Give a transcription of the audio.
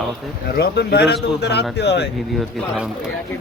ভারতের রতন ভাইরা তো ওদের পিরোজপুর ভান্ডার থেকে আত্মীয় হয়। ভিডিওটি ধারণ করে।